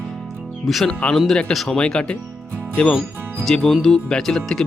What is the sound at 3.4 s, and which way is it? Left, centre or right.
Speech, centre.